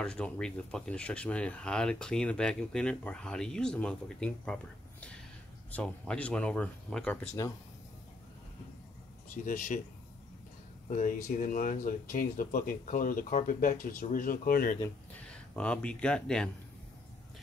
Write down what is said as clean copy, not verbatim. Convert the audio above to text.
Don't read the fucking instruction manual how to clean a vacuum cleaner or how to use the motherfucking thing proper. So I just went over my carpets now. See this shit? Look at that, you see them lines? Look, it changed the fucking color of the carpet back to its original color and everything. Well, I'll be goddamn.